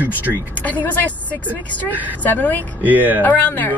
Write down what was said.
streak? I think it was like a 6-week streak? 7-week? Yeah. Around there.